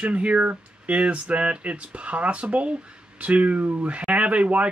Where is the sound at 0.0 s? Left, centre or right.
Right.